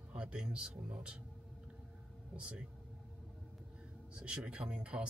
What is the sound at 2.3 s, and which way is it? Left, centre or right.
Speech, centre.